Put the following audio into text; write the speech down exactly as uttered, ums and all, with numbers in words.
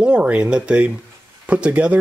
Flooring that they put together.